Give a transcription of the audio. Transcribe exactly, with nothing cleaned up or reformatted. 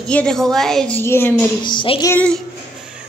ये देखो गाइस, ये है मेरी साइकिल।